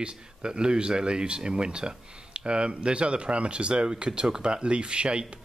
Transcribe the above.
That lose their leaves in winter. There's other parameters there. We could talk about leaf shape.